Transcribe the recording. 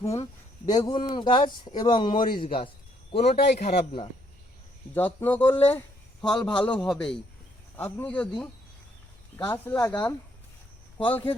বেগুন গাছ এবং মরিচ গাছ কোনোটাই খারাপ না, যত্ন করলে ফল ভালো হবেই। আপনি যদি গাছ লাগান ফল খেতে।